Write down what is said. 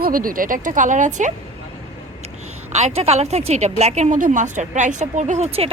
হবে দুইটা। এটা একটা কালার আছে, আর একটা কালার থাকছে এটা ব্ল্যাকের মধ্যে মাস্টার। প্রাইসটা পড়বে হচ্ছে এটা।